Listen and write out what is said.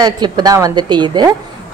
Clip தான் வந்துட்டு இது.